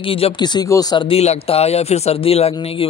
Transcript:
कि जब किसी को सर्दी लगता है या फिर सर्दी लगने की।